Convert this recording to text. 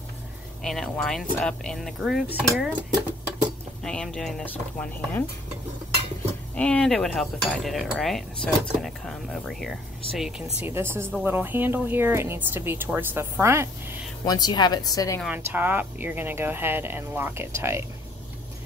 And it lines up in the grooves here. I am doing this with one hand, and it would help if I did it right. So it's going to come over here. So you can see this is the little handle here. It needs to be towards the front. Once you have it sitting on top, you're going to go ahead and lock it tight.